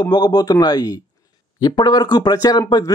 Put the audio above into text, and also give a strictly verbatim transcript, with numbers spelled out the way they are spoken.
మోగబోతున్నాయి. ఇప్పటి వరకు ప్రచారంపై.